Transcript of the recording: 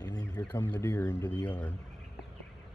And then here come the deer into the yard.